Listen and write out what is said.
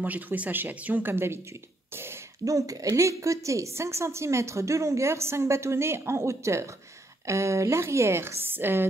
Moi j'ai trouvé ça chez Action comme d'habitude. Donc les côtés, 5 cm de longueur, 5 bâtonnets en hauteur. L'arrière,